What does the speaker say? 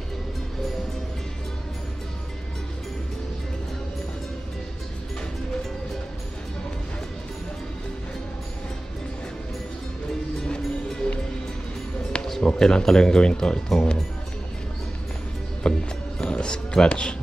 So, kailangan talagang gawin to, itong pag scratch.